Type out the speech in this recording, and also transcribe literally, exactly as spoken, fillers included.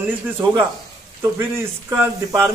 उन्नीस बीस होगा तो फिर इसका डिपार्टमेंट।